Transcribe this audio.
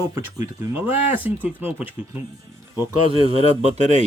Кнопочкою, такою малесенькою кнопочкою, показує заряд батареї.